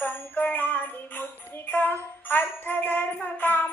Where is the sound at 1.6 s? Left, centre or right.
Left.